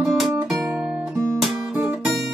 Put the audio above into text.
(no speech)